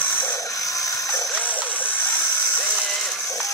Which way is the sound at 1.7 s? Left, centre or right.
Left.